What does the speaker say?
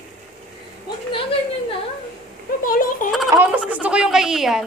Huwag na, ganyan na. Mabolo ko. Ako, mas gusto ko yung kay Ian.